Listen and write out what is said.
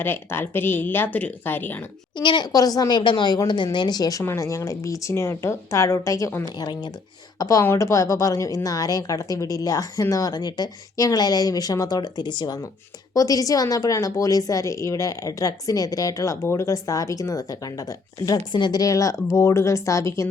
താല്പര്യമില്ലാത്തൊരു കാര്യമാണ്. ഇങ്ങനെ കുറച്ച് സമയം ഇവിടെ നോയിക്കൊണ്ട് നിന്നതിന് ശേഷമാണ് ഞങ്ങൾ ബീച്ചിനോട്ട് താഴോട്ടേക്ക് ഒന്ന് ഇറങ്ങിയത്. അപ്പോൾ അങ്ങോട്ട് പോയപ്പോൾ പറഞ്ഞു ഇന്ന് ആരെയും കടത്തി വിടില്ല എന്ന് പറഞ്ഞിട്ട് ഞങ്ങളെല്ലാവരും വിഷമത്തോടെ തിരിച്ചു വന്നു. അപ്പോൾ തിരിച്ചു വന്നപ്പോഴാണ് പോലീസുകാർ ഇവിടെ ഡ്രഗ്സിനെതിരായിട്ടുള്ള ബോർഡുകൾ സ്ഥാപിക്കുന്നതൊക്കെ കണ്ടത്. ഡ്രഗ്സിനെതിരെയുള്ള ബോർഡുകൾ സ്ഥാപിക്കുന്ന.